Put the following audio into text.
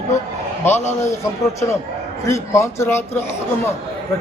బాలాలయ సంప్రోక్షణం Shri Pancharatra Agama.